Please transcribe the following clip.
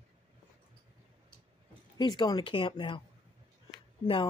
He's going to camp now. No,